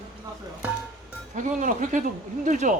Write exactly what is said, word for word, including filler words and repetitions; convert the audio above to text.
끝났어요. 자기원 누나 그렇게 해도 힘들죠?